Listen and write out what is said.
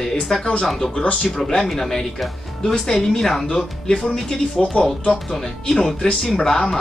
E sta causando grossi problemi in America, dove sta eliminando le formiche di fuoco autoctone. Inoltre sembra